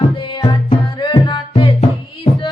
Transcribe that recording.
دے چرناں تے سیس۔